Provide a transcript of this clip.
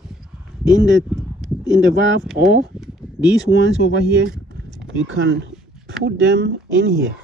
in the valve, or these ones over here, you can put them in here.